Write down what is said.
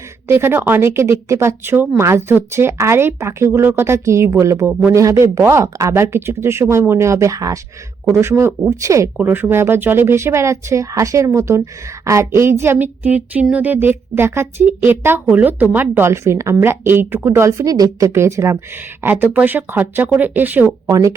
তো এখানে অনেকে দেখতে পাচ্ছ মাছ ধরছে। আর এই পাখিগুলোর কথা কি বলবো, মনে হবে বক, আবার কিছু কিছু সময় মনে হবে হাঁস। কোনো সময় উড়ছে, কোনো সময় আবার জলে ভেসে বেড়াচ্ছে হাঁসের মতন। আর এই যে আমি তীর চিহ্ন দিয়ে দেখাচ্ছি, এটা হলো তোমার ডলফিন। আমরা এইটুকু ডলফিনই দেখতে পেয়েছিলাম। এত পয়সা খরচা করে এসেও অনেক।